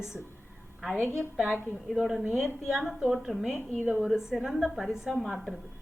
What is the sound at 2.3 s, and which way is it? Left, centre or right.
A woman's voice, centre.